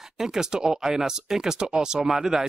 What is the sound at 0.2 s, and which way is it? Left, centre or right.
Speech, centre.